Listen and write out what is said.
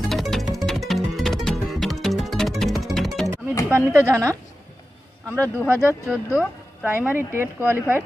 আমি দীপান্বিতা জানা, আমরা 2014 primary TET qualified.